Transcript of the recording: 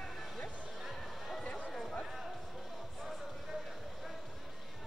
Yes? Okay, so up.